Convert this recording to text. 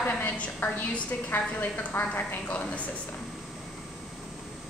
Image are used to calculate the contact angle in the system.